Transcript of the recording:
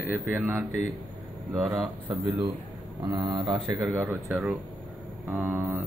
APNRT ద్వారా సభ్యులు మన రాజశేఖర్ గారు వచ్చారు.